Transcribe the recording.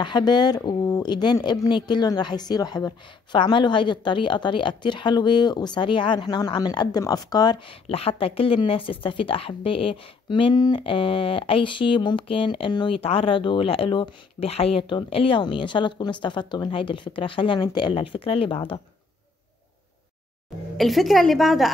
حبر، وايدين ابني كلهم رح يصيروا حبر. فاعملوا هيدي الطريقة، طريقة كتير حلوة وسريعة. نحن هون عم نقدم أفكار لحتى كل الناس تستفيد أحبائي من اي شيء ممكن انه يتعرضوا له بحياتهم اليومية. ان شاء الله تكونوا استفدتوا من هيدي الفكرة. خلينا ننتقل للفكرة اللي بعدها. الفكرة اللي بعدها.